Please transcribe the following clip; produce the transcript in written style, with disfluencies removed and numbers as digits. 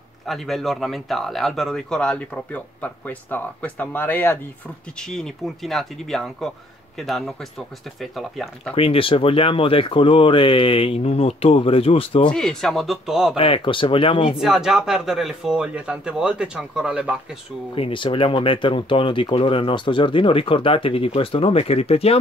A livello ornamentale, albero dei coralli proprio per questa marea di frutticini puntinati di bianco che danno questo effetto alla pianta. Quindi se vogliamo del colore in un ottobre, giusto? Sì, siamo ad ottobre. Ecco, se vogliamo inizia già a perdere le foglie tante volte, c'è ancora le bacche su. Quindi se vogliamo mettere un tono di colore nel nostro giardino, ricordatevi di questo nome che ripetiamo.